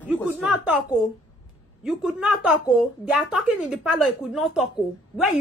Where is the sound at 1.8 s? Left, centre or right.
Centre.